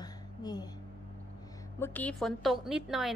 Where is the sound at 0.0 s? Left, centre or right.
Centre.